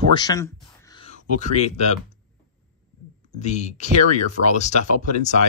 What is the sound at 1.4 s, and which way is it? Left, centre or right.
Speech, left.